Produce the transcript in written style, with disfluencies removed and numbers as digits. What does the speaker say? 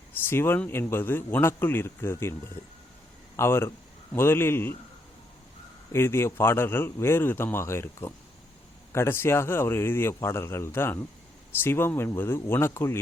சிவன் என்பது உனக்குள் இருக்கிறது என்பது. அவர் முதலில் எழுதிய பாடல்கள் வேறு விதமாக இருக்கும். கடைசியாக அவர் எழுதிய பாடல்கள்தான் சிவம் என்பது உனக்குள்.